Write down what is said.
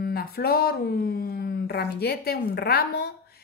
flor, un ramillete, un ramo.